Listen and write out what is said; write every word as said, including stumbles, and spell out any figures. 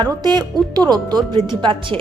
ভারতে উত্তরোত্তর বৃদ্ধি পাচ্ছে।